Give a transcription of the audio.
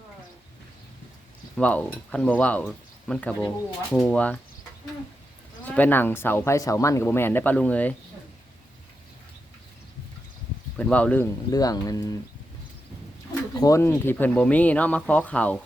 เว้า คันบ่เว้ามันก็บ่หัว สิไปนั่งเศร้าไผเศร้ามันก็บ่แม่นเด้ป้าลุงเอ้ย เพิ่นเว้าเรื่องอัน คนที่เพิ่นบ่มีเนาะ มาขอข้าว